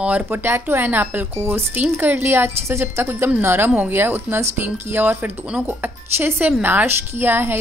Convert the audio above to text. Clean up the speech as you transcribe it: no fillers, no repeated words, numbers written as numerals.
और potato and Apple को steam कर लिया अच्छे से, जब तक एकदम नरम हो गया उतना स्टीम किया और फिर दोनों को अच्छे से मैश किया है।